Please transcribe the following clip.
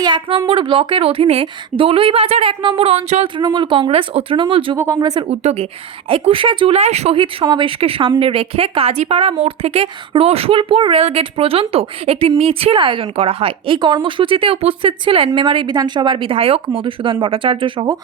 ১ নম্বর ব্লকের অধীনে দলুইবাজার ১ নম্বর অঞ্চল তৃণমূল কংগ্রেস ও তৃণমূল যুব কংগ্রেসের উদ্যোগে ২১শে জুলাই শহীদ সমাবেশকে সামনে রেখে কাজীপাড়া মোড় থেকে রসুলপুর রেলগেট পর্যন্ত একটি মিছিল আয়োজন করা হয়। এই কর্মসূচিতে উপস্থিত ছিলেন মেমারি বিধানসভার বিধায়ক মধুসূদন ভট্টাচার্য সহ